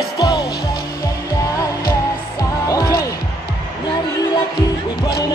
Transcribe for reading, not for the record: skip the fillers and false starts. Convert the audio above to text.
Let's go. Okay. We running.